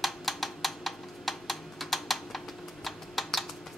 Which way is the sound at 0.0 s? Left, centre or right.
Centre.